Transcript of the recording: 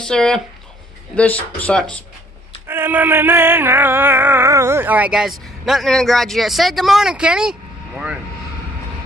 Area. This sucks. All right, guys, nothing in the garage yet. Say good morning, Kenny. Morning.